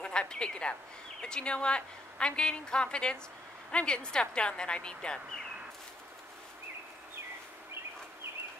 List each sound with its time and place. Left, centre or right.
0.0 s a woman's voice: centre